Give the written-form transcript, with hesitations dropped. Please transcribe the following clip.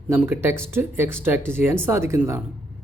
നമുക്ക് text extract ചെയ്യാൻ സാധിക്കുന്നതാണ്.